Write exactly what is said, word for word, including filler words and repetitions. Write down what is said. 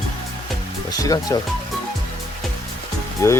시간적 여유.